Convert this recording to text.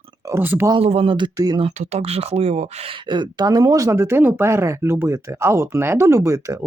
Розбалована дитина, то так жахливо. Та не можна дитину перелюбити, а от недолюбити.